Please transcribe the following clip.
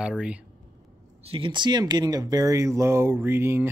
Battery. So you can see I'm getting a very low reading.